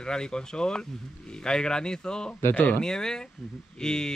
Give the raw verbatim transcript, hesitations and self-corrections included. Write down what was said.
Rally con sol, caer granizo, caer De todo, ¿eh? Nieve y.